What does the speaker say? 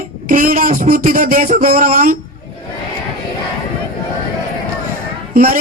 క్రీడా స్ఫూర్తితో దేశ గౌరవం.